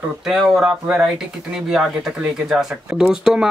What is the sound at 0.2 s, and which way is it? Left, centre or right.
A man's voice, centre.